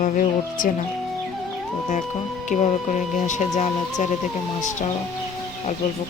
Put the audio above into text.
উঠছে না। তো দেখো কীভাবে করে গ্যাসে জাল হচ্ছে, আর এদিকে মাছটাও অল্প অল্প।